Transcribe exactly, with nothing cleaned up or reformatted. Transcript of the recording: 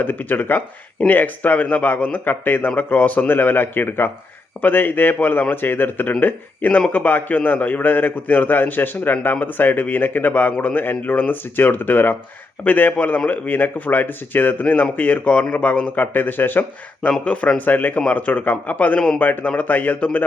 പതിപ്പിച്ചെടുക്കാം. ഇനി എക്സ്ട്രാ വരുന്ന ഭാഗം ഒന്ന് കട്ട് ചെയ്ത് നമ്മുടെ ക്രോസ് ഒന്ന് ലെവലാക്കി എടുക്കാം. അപ്പോൾ അതേ ഇതേപോലെ നമ്മൾ ചെയ്തെടുത്തിട്ടുണ്ട്. ഇനി നമുക്ക് ബാക്കി വന്നതുണ്ടോ ഇവിടെ വരെ കുത്തി നിർത്താം. അതിനുശേഷം രണ്ടാമത്തെ സൈഡ് വീനക്കിന്റെ ഭാഗം കൂടെ ഒന്ന് എൻഡിലൂടെ ഒന്ന് സ്റ്റിച്ച് ചെയ്ത് കൊടുത്തിട്ട് വരാം. അപ്പോൾ ഇതേപോലെ നമ്മൾ വീനക്ക് ഫുള്ളായിട്ട് സ്റ്റിച്ച് ചെയ്തെടുത്തിട്ട് നമുക്ക് ഈ ഒരു കോർണർ ഭാഗം ഒന്ന് കട്ട് ചെയ്ത ശേഷം നമുക്ക് ഫ്രണ്ട് സൈഡിലേക്ക് മറിച്ച് കൊടുക്കാം. അപ്പോൾ അതിന് മുമ്പായിട്ട് നമ്മുടെ തയ്യൽ തുമ്പിന്റെ